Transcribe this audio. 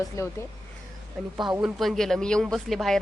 बसले होते आणि पाहून पण गेलं. मी येऊन बसले बाहेर.